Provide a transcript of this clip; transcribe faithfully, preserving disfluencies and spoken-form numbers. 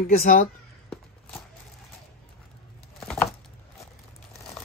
के साथ।